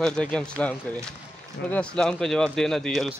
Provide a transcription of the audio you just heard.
फ़र्ज़ है कि हम सलाम करें, मतलब सलाम का जवाब देना दिया।